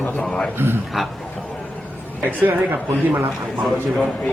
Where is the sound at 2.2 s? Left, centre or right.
Right.